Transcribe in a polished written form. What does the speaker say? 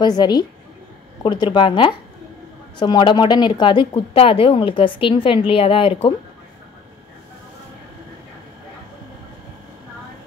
சரி கொடுத்துருப்பாங்க. ஸோ மொட மொடன்னு இருக்காது, குத்தாது, உங்களுக்கு ஸ்கின் ஃப்ரெண்ட்லியாக தான் இருக்கும்.